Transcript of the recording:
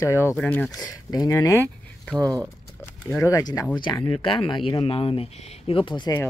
그러면 내년에 더 여러 가지 나오지 않을까 막 이런 마음에. 이거 보세요.